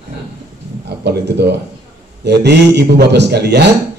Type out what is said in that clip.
Apa itu doa. Jadi ibu bapak sekalian,